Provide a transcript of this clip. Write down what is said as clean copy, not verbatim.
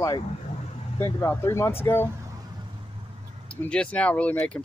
Like, think about 3 months ago, and just now really making